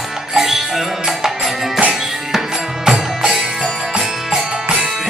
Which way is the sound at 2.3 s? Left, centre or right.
Centre.